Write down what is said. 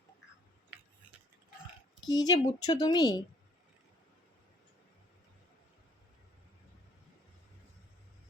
কি যে বুঝছো তুমি?